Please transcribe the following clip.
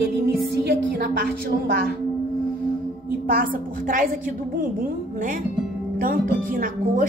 Ele inicia aqui na parte lombar e passa por trás aqui do bumbum, né? Tanto aqui na coxa.